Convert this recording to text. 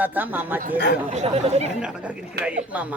தான் மாமா தெரியும். என்ன அழகாக இருக்கிறாயே. மாமா.